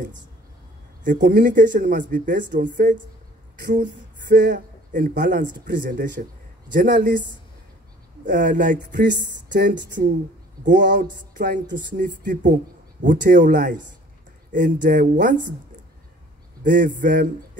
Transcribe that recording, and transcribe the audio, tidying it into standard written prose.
The communication must be based on facts, truth, fair, and balanced presentation. Journalists, like priests, tend to go out trying to sniff people who tell lies. And once they've